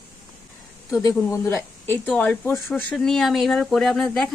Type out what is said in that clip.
তো দেখুন বন্ধুরা, এই তো অল্প সর্ষে নিয়ে আমি এইভাবে করে আপনাদের।